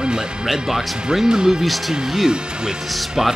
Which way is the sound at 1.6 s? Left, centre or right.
Centre.